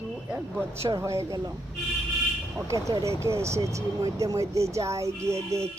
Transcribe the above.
1 বছর হয়ে গেল। ওকে তো রেখে এসেছি, মধ্যে মধ্যে যাই, গিয়ে দেখি।